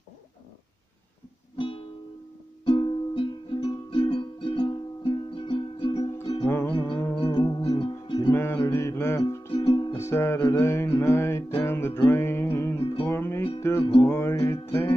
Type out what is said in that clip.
Oh no, humanity left a Saturday night down the drain. Poor meek devoid thing.